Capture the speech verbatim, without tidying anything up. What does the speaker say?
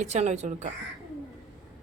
വെളിച്ചെണ്ണ ഒഴിച്ച് കൊടുക്കാം.